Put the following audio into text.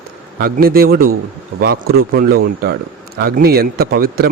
అగ్నిదేవుడు వాక్రూపంలో ఉంటాడు. అగ్ని ఎంత పవిత్రమైన.